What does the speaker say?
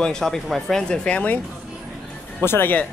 Going shopping for my friends and family. What should I get?